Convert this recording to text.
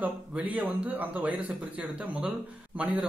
வெளியே வந்து அந்த வைரஸை பிரித்து எடுத்த முதல் மனிதர்.